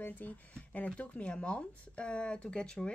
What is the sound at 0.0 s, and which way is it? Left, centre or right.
Speech, left.